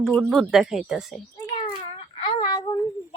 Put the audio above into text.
ভূত ভূত দেখাইতেছে। আগুন।